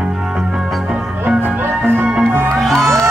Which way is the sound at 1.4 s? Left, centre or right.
Right.